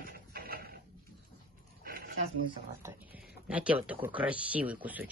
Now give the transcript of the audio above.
Сейчас, мой золотой. На тебе вот такой красивый кусочек.